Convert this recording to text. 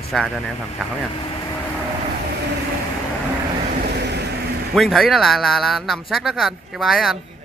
Xa cho anh em tham khảo nha. Nguyên thủy nó là nằm sát đất anh, cái bay anh.